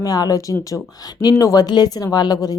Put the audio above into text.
ఆలోచించు. నిన్ను వదిలేసిన వాళ్ళ గురించి.